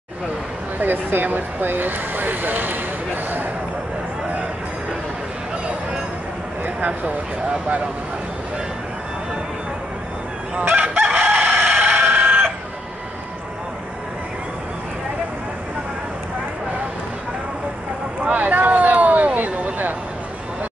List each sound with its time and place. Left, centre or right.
0.7 s speech: right
10.8 s chicken: right
11.1 s chicken: right
18.2 s a sound: right